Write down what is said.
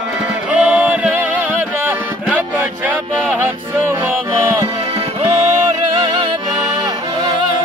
Орада, рапа-чапа аԥсуала. Орада,